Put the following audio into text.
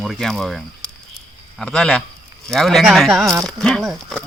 മുറിക്കാൻ പോവുകയാണ്. അർത്ഥമല്ല രാഹുൽ എങ്ങനെ?